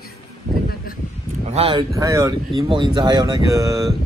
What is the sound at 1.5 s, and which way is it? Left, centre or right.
Speech, centre.